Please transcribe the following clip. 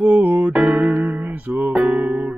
The days of old.